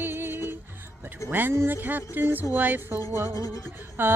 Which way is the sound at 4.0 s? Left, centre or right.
Right.